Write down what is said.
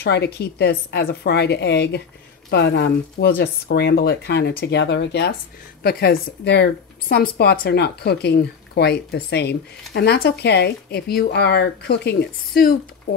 Try to keep this as a fried egg, but we'll just scramble it kind of together, I guess, because some spots are not cooking quite the same. And that's okay. If you are cooking soup.